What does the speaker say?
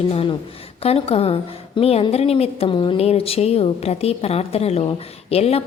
కనుక మీ అందరి నిమిత్తము నేను చేయు ప్రతి ప్రార్థనలో ఎల్లప్పుడూ.